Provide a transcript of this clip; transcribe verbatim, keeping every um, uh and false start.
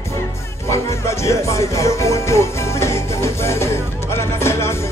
One man by jail by their own boat. We need to be. All of the sell on me.